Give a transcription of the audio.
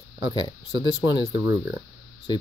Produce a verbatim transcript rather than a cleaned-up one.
Okay, so this one is the Ruger. So you